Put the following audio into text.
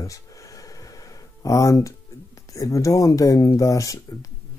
And it went on then that